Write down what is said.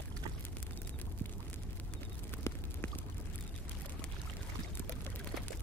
(no speech)